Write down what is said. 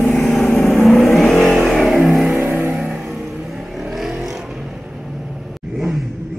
(no speech)